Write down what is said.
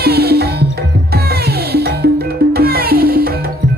(no speech)